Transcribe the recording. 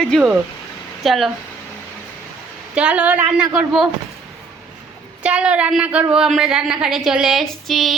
চলো চলো রান্না করব, চলো রান্না করব। আমরা রান্নাঘরে চলে এসেছি।